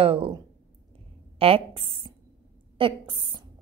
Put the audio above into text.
O, X, X.